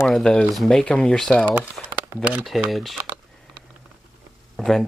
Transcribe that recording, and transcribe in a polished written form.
One of those make them yourself vintage.